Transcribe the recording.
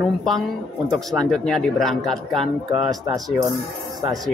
Penumpang untuk selanjutnya diberangkatkan ke stasiun.